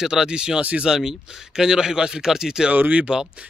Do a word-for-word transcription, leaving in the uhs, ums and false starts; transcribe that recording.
Traditions, à ses amis. كان يروح يقعد في ال quartier تاعو رويبه.